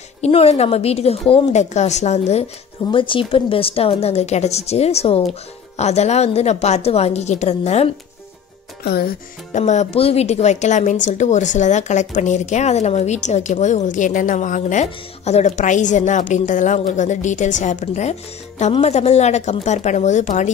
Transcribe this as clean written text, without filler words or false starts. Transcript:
இன்னொன்று, நம்ம வீட்டுக்கு ஹோம் டெக்கார்ஸ்லாம் வந்து ரொம்ப சீப் அண்ட் பெஸ்ட்டாக வந்து அங்கே கிடச்சிச்சு. ஸோ அதெல்லாம் வந்து நான் பார்த்து வாங்கிக்கிட்டு இருந்தேன். நம்ம புது வீட்டுக்கு வைக்கலாமேன்னு சொல்லிட்டு ஒரு சிலதாக கலெக்ட் பண்ணியிருக்கேன். அதை நம்ம வீட்டில் வைக்கும் போது உங்களுக்கு என்னென்ன வாங்கினேன், அதோட ப்ரைஸ் என்ன அப்படின்றதெல்லாம் உங்களுக்கு வந்து டீட்டெயில்ஸ் ஷேர் பண்ணுறேன். நம்ம தமிழ்நாடை கம்பேர் பண்ணும்போது பாண்டி